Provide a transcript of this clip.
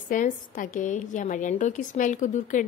Essence, ताकि ये हमारे अंडों की स्मेल को दूर कर।